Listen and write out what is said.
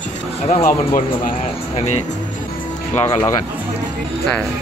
เราต้องรอมันวนกลับมาฮะอันนี้ รอก่อนรอก่อน ใช่